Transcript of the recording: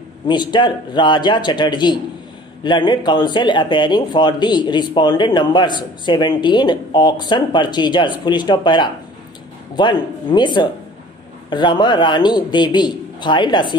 Mr. Raja Chatterjee, learned counsel appearing for the respondent numbers 17 auction purchasers. Full stop. Para 1. Miss Rama Rani Devi filed a